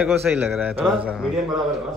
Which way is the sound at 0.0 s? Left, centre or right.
Centre.